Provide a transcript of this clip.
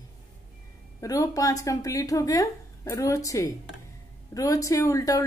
रो 5 complete हो गया। रो 6 उल्टा।